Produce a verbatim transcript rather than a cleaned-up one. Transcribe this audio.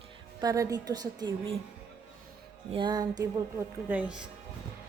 Para dito sa T V. Yan, tablecloth ko, guys.